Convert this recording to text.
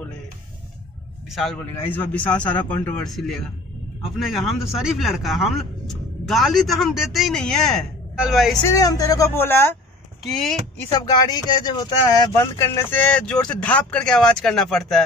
बोले विशाल बोलेगा इस बार, विशाल सारा कंट्रोवर्सी लेगा अपने का। हम तो शरीफ लड़का, हम गाली तो हम देते ही नहीं है। चल भाई, इसीलिए हम तेरे को बोला कि ये सब गाड़ी का जो होता है बंद करने से जोर से धाप करके आवाज करना पड़ता है।